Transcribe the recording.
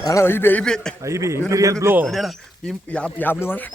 ಅಣ್ಣ, IB IB. IB, Imperial Blue. ಯಾವ ಯಾವ ಬ್ಲೂ ಅಣ್ಣ?